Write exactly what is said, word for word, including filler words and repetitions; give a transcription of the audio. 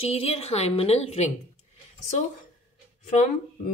Posterior hymenal ring. So from